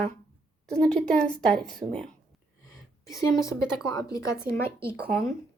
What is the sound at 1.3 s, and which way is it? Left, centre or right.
Speech, centre.